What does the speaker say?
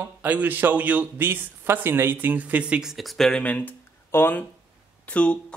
I will show you this fascinating physics experiment on two